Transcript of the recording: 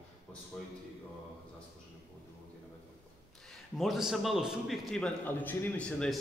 Osvojiti zaslužene bodove ovdje na Vetrom polju. Možda sam malo subjektivan, ali čini mi se da je